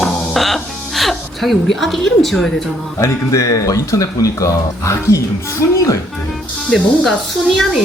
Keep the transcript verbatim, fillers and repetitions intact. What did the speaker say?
자기 우리 아기 이름 지어야 되잖아. 아니 근데 인터넷 보니까 아기 이름 순이가 있대. 근데 뭔가 순이 안에.